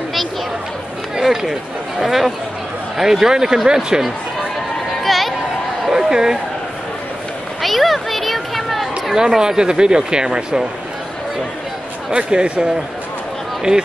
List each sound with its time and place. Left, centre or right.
1.1 s speech: centre
5.0 s chatter: centre
5.9 s a sound: centre
7.6 s a sound: centre
9.1 s speech: centre
12.1 s speech: right